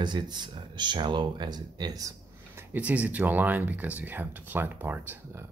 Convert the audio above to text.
It's shallow as it is. It's easy to align because you have the flat part.